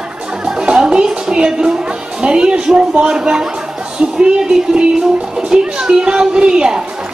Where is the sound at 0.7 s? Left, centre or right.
Centre.